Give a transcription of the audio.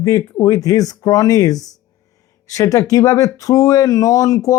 With his cronies, সেটা কিভাবে through a non.